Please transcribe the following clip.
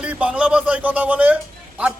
বাংলা ভাষায় কথা বলে আর।